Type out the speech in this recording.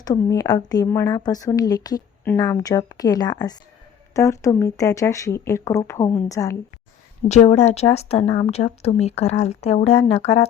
तुम्ही अगदी मनापासून लिखित नामजप केला असेल तर तुम्ही त्याच्याशी एकरूप होऊन जाल. जेवढा जास्त नामजप तुम्ही कराल तेवढ्या नकारात्मक.